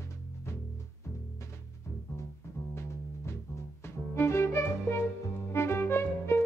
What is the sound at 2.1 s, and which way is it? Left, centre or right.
Music, left.